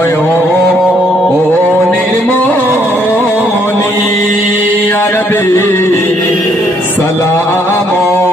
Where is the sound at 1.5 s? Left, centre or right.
Left.